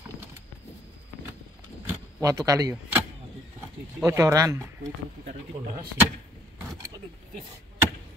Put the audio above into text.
Watu kali ya. Oh, coran. Pondasi.